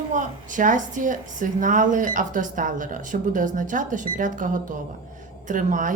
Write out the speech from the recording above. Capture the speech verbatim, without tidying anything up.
Часті сигнали автостайлера, що буде означати, що прядка готова. Тримаю.